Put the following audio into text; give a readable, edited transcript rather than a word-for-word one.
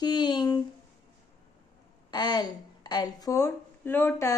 King. L, L for lotus.